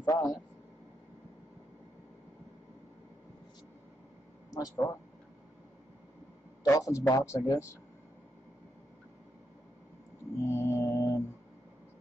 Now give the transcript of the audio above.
5. Nice card. Dolphins box, I guess. And